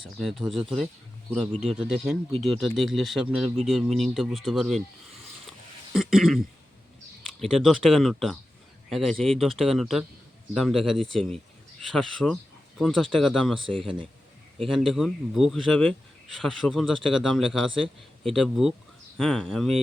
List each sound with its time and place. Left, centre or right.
0.2 s speech: centre
1.9 s speech: centre
5.5 s a sound: centre
7.5 s speech: centre
13.7 s speech: right
14.8 s speech: centre